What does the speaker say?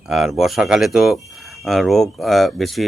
আর বর্ষাকালে তো রোগ বেশি।